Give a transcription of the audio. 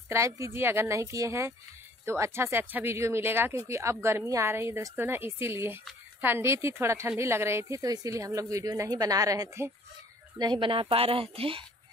Subscribe कीजिए अगर नहीं किए हैं तो अच्छा से अच्छा वीडियो मिलेगा, क्योंकि अब गर्मी आ रही है दोस्तों ना, इसीलिए ठंडी थी, थोड़ा ठंडी लग रही थी, तो इसीलिए हम लोग वीडियो नहीं बना रहे थे, नहीं बना पा रहे थे।